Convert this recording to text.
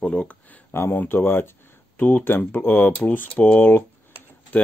Spodok namontovať. Tu ten plus pol, ten